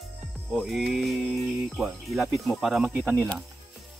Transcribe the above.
O, ilapit mo para makita nila.